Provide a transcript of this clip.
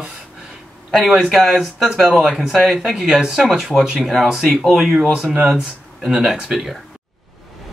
Anyways, guys, that's about all I can say. Thank you guys so much for watching, and I'll see all you awesome nerds in the next video.